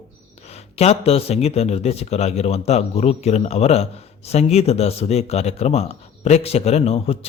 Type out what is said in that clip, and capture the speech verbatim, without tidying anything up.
ಖ್ಯಾತ ಸಂಗೀತ ನಿರ್ದೇಶಕರಾಗಿರುವಂಥ ಗುರು ಕಿರಣ್ ಅವರ ಸಂಗೀತದ ಸುದೆ ಕಾರ್ಯಕ್ರಮ ಪ್ರೇಕ್ಷಕರನ್ನು ಹುಚ್ಚ.